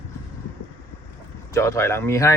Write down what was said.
จอถอยหลังมีให้